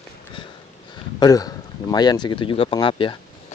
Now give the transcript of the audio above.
Aduh, lumayan segitu juga pengap ya.